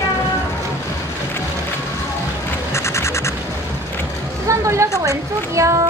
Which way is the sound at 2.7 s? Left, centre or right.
Left.